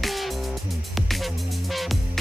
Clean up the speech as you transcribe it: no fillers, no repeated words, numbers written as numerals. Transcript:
(no speech)